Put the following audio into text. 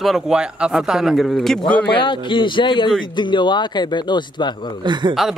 Wala ku waay. Upcoming. Keep going. Magaakiin sheegay digna waa kay Baydhabo sit baa. Ada.